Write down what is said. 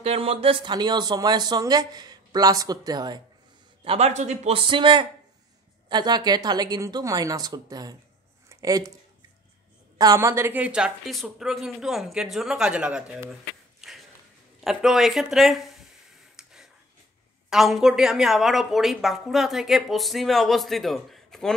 মধ্যে স্থানীয় সময়ের সঙ্গে প্লাস করতে হয়। আবার যদি পশ্চিমে থাকে তাহলে কিন্তু মাইনাস করতে হয়। এই আমাদেরকে এই চারটি সূত্র কিন্তু অঙ্কের জন্য কাজে লাগাতে হবে। তো এক্ষেত্রে অঙ্কটি আমি আবারও পড়ি। বাঁকুড়া থেকে পশ্চিমে অবস্থিত কোন